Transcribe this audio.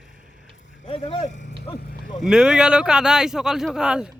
নেমে গেল কাদায় সকাল সকাল।